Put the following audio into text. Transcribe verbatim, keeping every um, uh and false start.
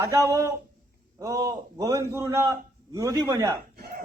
રાજાઓ ગોવિંદ ગુરુના વિરોધી બન્યા.